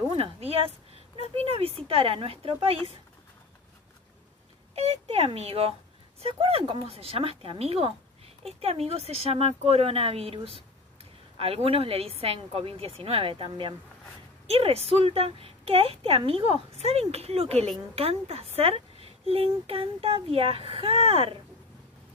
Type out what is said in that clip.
Unos días nos vino a visitar a nuestro país este amigo. ¿Se acuerdan cómo se llama este amigo? Este amigo se llama coronavirus. Algunos le dicen COVID-19 también. Y resulta que a este amigo, ¿saben qué es lo que le encanta hacer? Le encanta viajar.